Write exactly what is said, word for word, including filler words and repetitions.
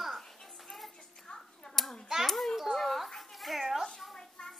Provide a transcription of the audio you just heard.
Instead of just talking about That's the girl.